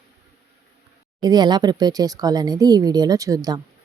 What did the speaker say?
ఇది ఎలా ప్రిపేర్ చేసుకోవాలనేది ఈ వీడియోలో చూద్దాం.